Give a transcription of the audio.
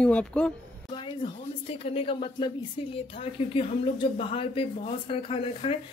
हूँ आपको। Guys home stay करने का मतलब इसीलिए था क्योंकि हम लोग जब बाहर पे बहुत सारा खाना खाएं।